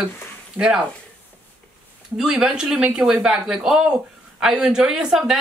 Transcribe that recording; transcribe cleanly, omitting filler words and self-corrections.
Get out. You eventually make your way back. Like, oh, are you enjoying yourself?